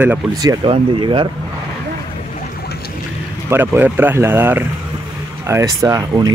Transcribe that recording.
De la policía acaban de llegar para poder trasladar a esta unidad.